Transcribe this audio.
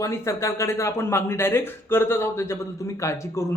आणि सरकारकडे तर आपण मागणी डायरेक्ट करतच आहोत, त्याच्याबद्दल तुम्ही काळजी करू.